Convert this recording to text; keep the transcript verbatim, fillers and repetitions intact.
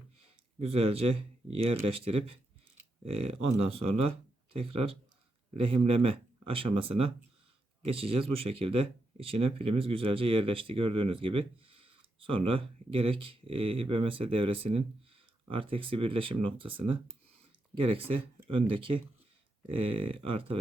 Güzelce yerleştirip e, ondan sonra tekrar lehimleme aşamasına geçeceğiz. Bu şekilde içine pilimiz güzelce yerleşti gördüğünüz gibi. Sonra gerek e, B M S devresinin artı eksi birleşim noktasını gerekse öndeki e, artı